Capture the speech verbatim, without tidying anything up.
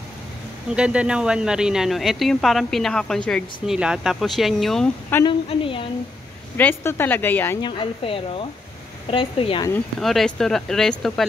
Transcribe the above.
Ang ganda ng One Marina, no? Ito yung parang pinaka-concierge nila. Tapos yan yung, anong, ano yan? Resto talaga yan, yung Alfero. Resto yan. O resto, resto pala.